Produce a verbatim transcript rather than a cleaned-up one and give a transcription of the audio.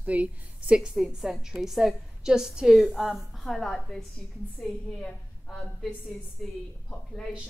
The sixteenth century. So just to um, highlight this, you can see here, um, this is the population.